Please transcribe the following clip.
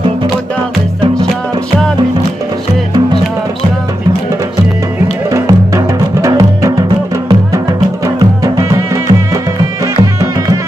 کوکو داغستان شام شام بیتی شیر، شام شام بیتی شیر۔